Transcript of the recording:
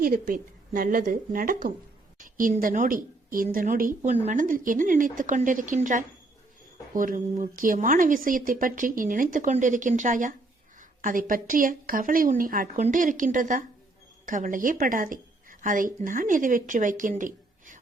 இருப்பேன். நல்லது நடக்கும். இந்த நொடி உன் மனதில் என்ன நினைத்துக் கொண்டிருக்கின்றாய்? ஒரு முக்கியமான விஷயத்தை பற்றி நீ நினைத்துக் கொண்டிருக்கின்றாயா? அதை பற்றிய கவலை உன்னை ஆட்கொண்டு இருக்கின்றதா? கவலையே படாதே, அதை நான் நிறைவேற்றி வைக்கின்றேன்.